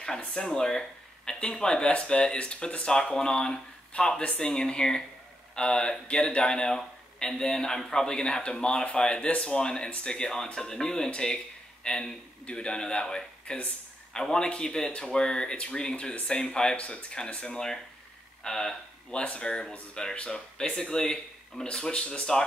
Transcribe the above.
Kind of similar. I think my best bet is to put the stock one on, pop this thing in here, get a dyno, and then I'm probably gonna have to modify this one and stick it onto the new intake and do a dyno that way. Because I want to keep it to where it's reading through the same pipe, so it's kind of similar. Less variables is better. So basically, I'm gonna switch to the stock.